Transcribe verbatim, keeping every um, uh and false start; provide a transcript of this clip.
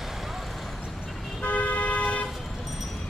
(no speech)